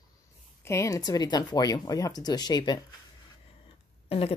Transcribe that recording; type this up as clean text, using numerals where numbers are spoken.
Okay, and it's already done for you. All you have to do is shape it. And look at